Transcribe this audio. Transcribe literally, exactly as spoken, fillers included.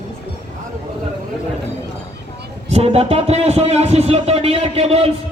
శ్రీ దత్తాత్రేయ స్వామి ఆశీస్సులతో DR cables.